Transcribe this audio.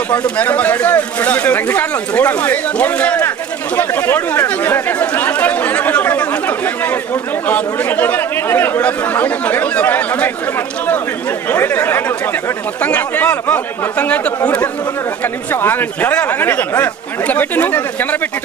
పాటు మేరమ్మ గారి గుడి కూడా రికార్డులో ఉంచు, రికార్డులో. మొత్తంగా అయితే పూర్తి. ఒక్క నిమిషం ఆగండి. ఇట్లా పెట్టు, నువ్వు కెమెరా పెట్టి.